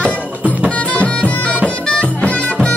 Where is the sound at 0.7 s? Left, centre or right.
Left.